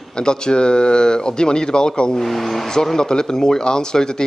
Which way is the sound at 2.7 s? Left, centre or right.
Centre.